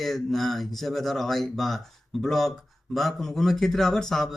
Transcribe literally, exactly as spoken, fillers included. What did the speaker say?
হিসেবে ধরা হয় বা ব্লক বা কোনো কোনো ক্ষেত্রে আবার সাব।